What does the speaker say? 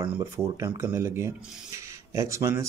Number 4 attempt करने लगे हैं। X minus.